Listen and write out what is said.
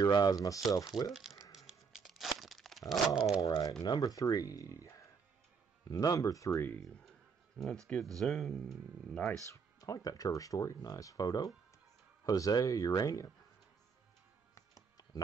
Familiarize myself with. All right, number three. Number three. Let's get zoom. Nice. I like that Trevor Story. Nice photo. Jose Urena.